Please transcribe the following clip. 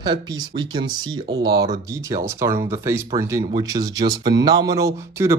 Headpiece, we can see a lot of details, starting with the face printing, which is just phenomenal, to the